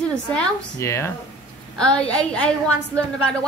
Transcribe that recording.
To the cells? Yeah. I once learned about the